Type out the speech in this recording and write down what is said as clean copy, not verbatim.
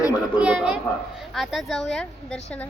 घेतली आहे. आता जाऊया दर्शना.